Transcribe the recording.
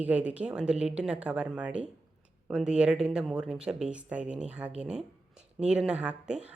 ಈಗ ಇದಕ್ಕೆ ಒಂದು ಲಿಡ್ಡನ್ನು ಕವರ್ ಮಾಡಿ ಒಂದು 2ರಿಂದ 3 ನಿಮಿಷ ಬೇಯಿಸ್ತಾ ಇದ್ದೀನಿ. ಹಾಗೆಯೇ ನೀರನ್ನು ಹಾಕದೆ.